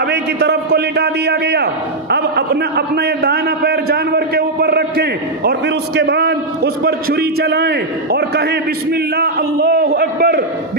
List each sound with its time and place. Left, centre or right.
0.0 s a man's voice: right